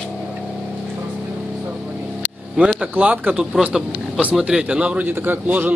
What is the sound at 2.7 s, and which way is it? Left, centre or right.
A man's voice, centre.